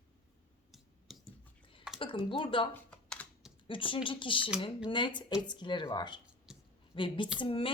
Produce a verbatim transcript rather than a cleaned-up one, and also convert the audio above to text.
Bakın burada üçüncü kişinin net etkileri var. Ve bitme.